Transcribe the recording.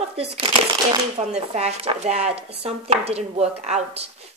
This could be stemming from the fact that something didn't work out.